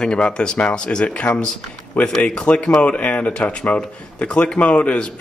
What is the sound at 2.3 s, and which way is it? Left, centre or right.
Speech, left.